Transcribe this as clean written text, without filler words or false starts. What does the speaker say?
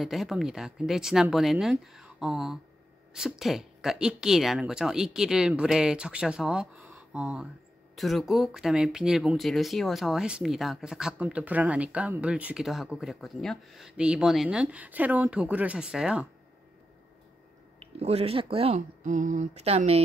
해봅니다. 근데 지난번에는 숲태, 그러니까 이끼라는 거죠. 이끼를 물에 적셔서 두르고 그 다음에 비닐봉지를 씌워서 했습니다. 그래서 가끔 또 불안하니까 물 주기도 하고 그랬거든요. 근데 이번에는 새로운 도구를 샀어요. 이거를 샀고요. 그 다음에